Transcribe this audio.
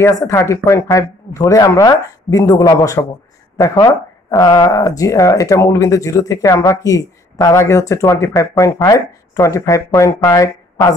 আছে 30.5 ধরে আমরা বিন্দুগুলো বসাবো। দেখো, এটা মূল বিন্দু 0 থেকে আমরা কি তার আগে হচ্ছে 25.5, 25.5, 5।